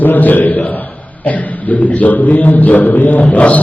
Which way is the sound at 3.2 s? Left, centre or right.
Left.